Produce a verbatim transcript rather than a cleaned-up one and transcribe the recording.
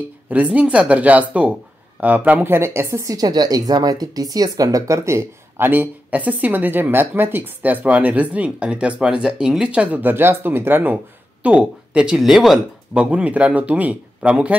रिझनिंगचा दर्जा असतो. प्रामुख्याने एस एस सीच्या ज्या एक्झाम आहेत ती T C S conduct करते आणि एस एस सीमध्ये जे मॅथमॅटिक्स, त्याचप्रमाणे रिझनिंग आणि त्याचप्रमाणे ज्या इंग्लिशचा जो दर्जा असतो मित्रांनो, तो त्याची लेवल बघून मित्रांनो तुम्ही प्रामुख्याने.